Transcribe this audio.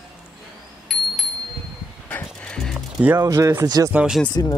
Я уже, если честно, очень сильно